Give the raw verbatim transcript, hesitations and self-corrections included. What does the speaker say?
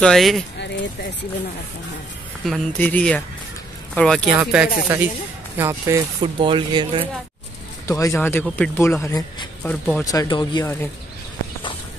तो ये अरे तो ऐसी बना रहा है, मंदिर ही है। और बाकी यहाँ पे एक्सरसाइज, यहाँ पे फुटबॉल खेल रहे हैं। तो भाई यहाँ देखो पिटबुल आ रहे हैं और बहुत सारे डॉगी आ रहे हैं।